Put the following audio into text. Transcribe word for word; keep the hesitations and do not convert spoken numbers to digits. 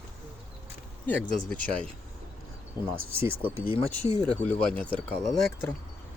Як зазвичай, у нас всі склопідіймачі, регулювання дзеркал електро.